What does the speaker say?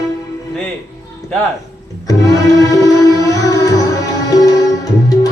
3, start.